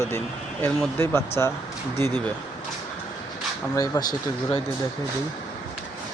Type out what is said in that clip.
দিন এর মধ্যেই বাচ্চা দিয়ে দিবে। আমরা এই পাশে একটু ঘুরাই দিয়ে দেখিয়ে দিই।